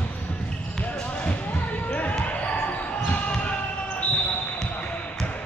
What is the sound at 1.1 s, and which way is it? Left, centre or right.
Basketball bounce, left.